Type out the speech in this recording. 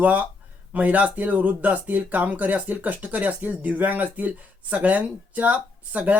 युवा महिला असतील, वृद्ध असतील, कामकरी असतील, कष्टकरी असतील, दिव्यांग असतील, सगळ्यांच्या सगळ्या.